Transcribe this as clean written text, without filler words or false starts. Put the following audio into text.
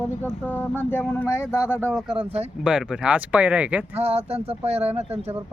पलीकडचं नंद्या म्हणून आहे, दादा डवळकरांचा आहे. बर बर आज पायरा आहे का? हा, त्यांचा पायरा आहे ना त्यांच्यावर.